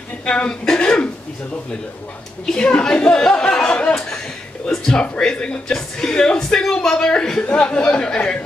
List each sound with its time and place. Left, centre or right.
0.2 s speech: centre
2.4 s speech: centre
7.5 s speech: left